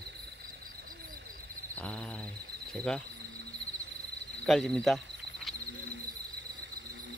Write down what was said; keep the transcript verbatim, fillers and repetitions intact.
아, 제가 헷갈립니다.